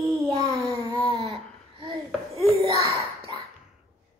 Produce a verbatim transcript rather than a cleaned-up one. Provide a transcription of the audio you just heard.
Yeah.